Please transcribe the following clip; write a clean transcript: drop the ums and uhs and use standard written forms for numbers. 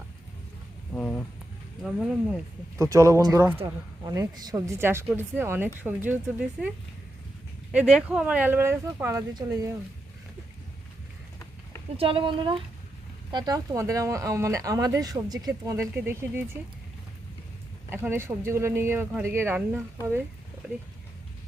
লম্বা লম্বা হয়েছে। তো চলো বন্ধুরা, চলো, অনেক সবজি চাষ করেছি, অনেক সবজিও তুলেছি। এ দেখো আমার অ্যালোভেরা গাছে পাড়া দিয়ে চলে যাও। তো চলো বন্ধুরা, টাটা। তোমাদের মানে আমাদের সবজি খেয়ে তোমাদেরকে দেখিয়ে দিয়েছি। এখন এই সবজিগুলো নিয়ে গিয়ে ঘরে গিয়ে রান্না হবে।